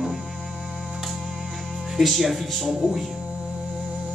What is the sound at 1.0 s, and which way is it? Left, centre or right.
Music, centre.